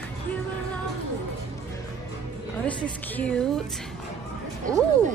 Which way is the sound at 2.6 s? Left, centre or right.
Centre.